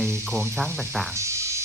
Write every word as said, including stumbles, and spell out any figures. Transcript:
ของช้างต่างๆ